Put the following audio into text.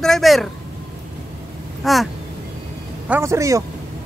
Driver. Ha? Ano ko si Rio?